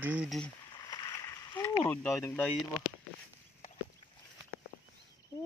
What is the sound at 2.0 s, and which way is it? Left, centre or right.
Speech, left.